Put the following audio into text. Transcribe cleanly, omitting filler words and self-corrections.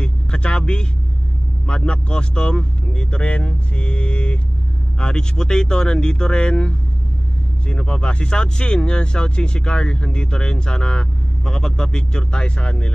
Kachabi, Mad Mac Custom, nandito rin. Si Rich Potato, nandito rin. Sino pa ba? Si South Scene, yan, South Scene, si Carl, nandito rin. Sana makapagpa-picture tayo sa kanila.